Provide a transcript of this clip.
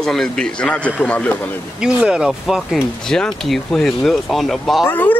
On this bitch, and I just put my lips on this bitch. You little fucking junkie put his lips on the bottle. Bro, who